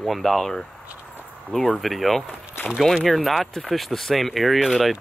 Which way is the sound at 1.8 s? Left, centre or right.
Centre.